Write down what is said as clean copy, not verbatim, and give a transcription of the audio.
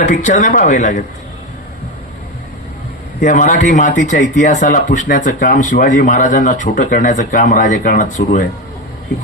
Picture नाही पाहावे लागत. या मराठी मातीच्या इतिहासाला पुसण्याचं काम, शिवाजी महाराजांना छोटं करण्याचं काम राजकारणात सुरू आहे.